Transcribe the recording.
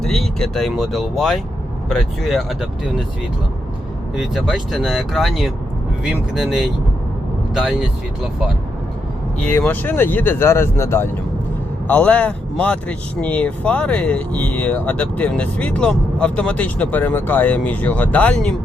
Трійки та й Model Y працює адаптивне світло. Дивіться, бачите, на екрані ввімкнений дальнє світло фар. І машина їде зараз на дальньому. Але матричні фари і адаптивне світло автоматично перемикає між його дальнім.